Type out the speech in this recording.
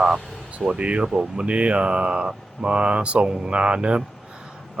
สวัสดีครับผมวันนี้ มาส่งงานนะครับ